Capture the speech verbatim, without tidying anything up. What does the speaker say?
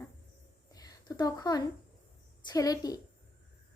তো তখন ছেলেটি।